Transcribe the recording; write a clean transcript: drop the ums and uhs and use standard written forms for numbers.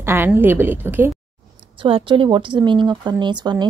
and label it. Okay, so actually what is the meaning of furnace? Furnace